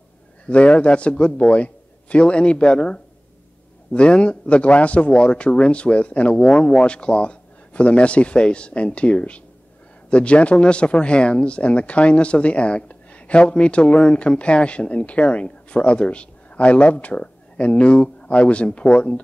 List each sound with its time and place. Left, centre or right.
0.5 s speech: left
6.3 s speech: left